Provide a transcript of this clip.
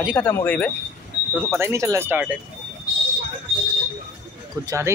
ही खत्म हो गई बे, तो पता ही नहीं चल रहा स्टार्ट है कुछ ज़्यादा।